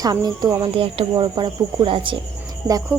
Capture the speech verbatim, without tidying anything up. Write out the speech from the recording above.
সামনে তো আমাদের একটা বড় পাড়া পুকুর আছে, দেখো।